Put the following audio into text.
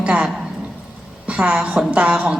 กาส พาขนตาของ